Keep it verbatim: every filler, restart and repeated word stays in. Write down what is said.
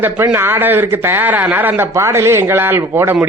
அந்த பெண் ஆடுவதற்கு தயாரானார். அந்த பாடலை எங்களால் போட முடியும்.